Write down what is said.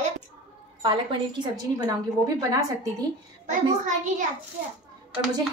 पालक पनीर की सब्जी नहीं बनाऊंगी, वो भी बना सकती थी पर वो खाती जाती है। पर मुझे।